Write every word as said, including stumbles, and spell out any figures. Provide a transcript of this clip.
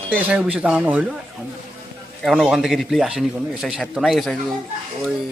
SI অফিসে জানানো হইলো, এখন এখনও ওখান থেকে রিপ্লাই আসেনি কোনো। এসআই সাহেব তো নাই, এসআই ওই।